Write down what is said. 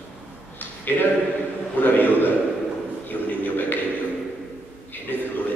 Eran una viuda y un niño pequeño. En ese momento.